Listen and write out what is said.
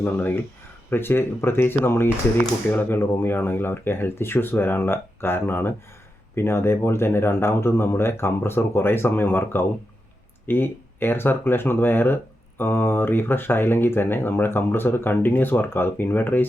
എന്നുണ്ടെങ്കിൽ പ്രത്യേകിച്ച് നമ്മൾ ഈ ചെറിയ കുട്ടികളൊക്കെ ഉള്ള റൂമിലാണെങ്കിൽ അവർക്ക് ഹെൽത്ത് ഇഷ്യൂസ് വരാനുള്ള കാരണമാണ്. പിന്നെ അതേപോലെ തന്നെ രണ്ടാമത്തത് നമ്മുടെ കംപ്രസർ കുറേ സമയം വർക്കാവും. ഈ എയർ സർക്കുലേഷൻ അഥവാ എയർ റീഫ്രഷ് ആയില്ലെങ്കിൽ തന്നെ നമ്മുടെ കംപ്രസർ കണ്ടിന്യൂസ് വർക്കാവും. ഇപ്പോൾ ഇൻവെർട്ടർ.